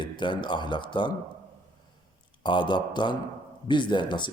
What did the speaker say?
Ahlaktan, adaptan biz de nasip.